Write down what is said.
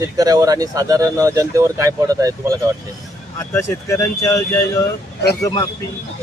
शेतकऱ्यावर आणि साधारण जनतेवर काय पडत आहे, तुम्हाला काय वाटते? आता शेतकऱ्यांच्या ज्या कर्जमाफी.